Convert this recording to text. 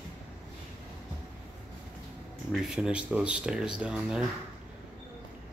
Refinish those stairs down there.